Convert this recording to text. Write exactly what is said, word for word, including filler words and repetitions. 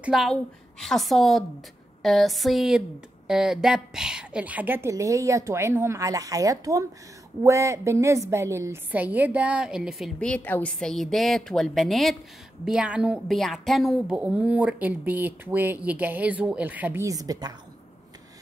يطلعوا حصاد، آه، صيد، آه، ذبح، الحاجات اللي هي تعينهم على حياتهم. وبالنسبة للسيدة اللي في البيت أو السيدات والبنات بيعنوا بيعتنوا بأمور البيت ويجهزوا الخبيز بتاعهم.